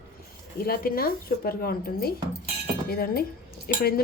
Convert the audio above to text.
ఇలా తిన్నా సూపర్గా ఉంటుంది. ఇదండి. ఇప్పుడు ఇందులో.